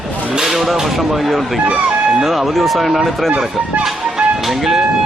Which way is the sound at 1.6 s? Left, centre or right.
Right.